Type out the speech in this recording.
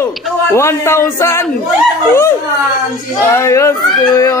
1,000! Ayos, kuya.